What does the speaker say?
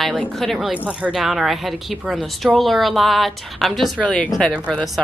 I couldn't really put her down, or I had to keep her in the stroller a lot. I'm just really excited for this summer.